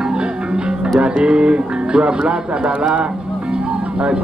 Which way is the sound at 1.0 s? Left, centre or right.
Right.